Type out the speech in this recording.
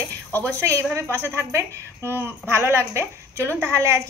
অবশ্যই এইভাবে পাশে থাকবেন, ভালো লাগবে। চলুন তাহলে আজকে।